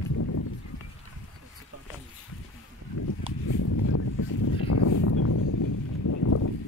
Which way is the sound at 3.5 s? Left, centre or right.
Left.